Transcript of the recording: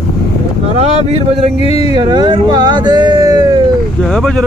वीर बजरंगी, हर हर महादेव, जय बजरंग।